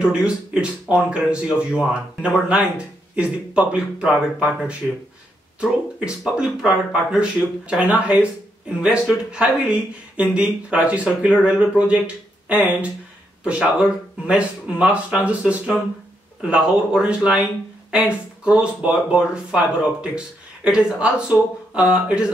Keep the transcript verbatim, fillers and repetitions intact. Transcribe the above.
Introduce its own currency of yuan. Number ninth is the public-private partnership. Through its public-private partnership, China has invested heavily in the Karachi Circular Railway project and Peshawar Mass, Mass Transit System, Lahore Orange Line, and cross-border fiber optics. It is also uh, it is.